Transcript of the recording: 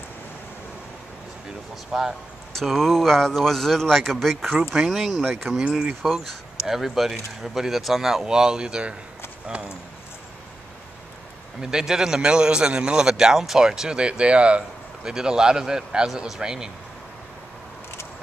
It's a beautiful spot. So who was it, like a big crew painting, like community folks? Everybody that's on that wall either. I mean, they did in the middle. It was in the middle of a downpour too. They did a lot of it as it was raining.